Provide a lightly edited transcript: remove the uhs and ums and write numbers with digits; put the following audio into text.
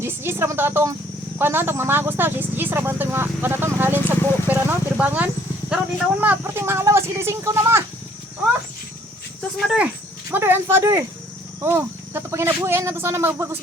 Jis-jis ra man to atong kuan na mamagos ta, jis-jis ra man to nga kuan to mahalin sa pero no, pirbangan. Karon din taon ma, perting mahalawas kini 5 na ma. Oh. Sus mother, mother and father. Oh, kato panginabuhian na to sana magbagos.